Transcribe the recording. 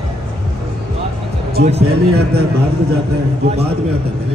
जो पहले आता है बाद में जाता है, जो बाद में आता है।